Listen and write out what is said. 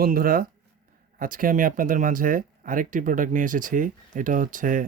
বন্ধুরা, আজকে আমি আপনাদের মাঝে আরেকটি প্রোডাক্ট নিয়ে এসেছি। এটা হচ্ছে